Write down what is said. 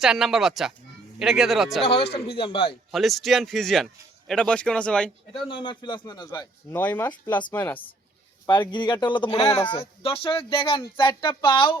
4 number বাচ্চা, এটা কি বাচ্চা? এটা হলস্টাইন ফ্রিজিয়ান ভাই। Holstein Friesian. এটা বয়স কেমন আছে ভাই? এটা 9 মাস প্লাস মাইনাস ভাই। 9 মাস প্লাস মাইনাস। পায়ের গিরিগাটটা হলো তো মোটামুটি আছে। দর্শক দেখান, চারটা পাও।